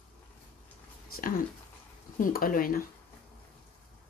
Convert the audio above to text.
ክንቀልዎ ኢና።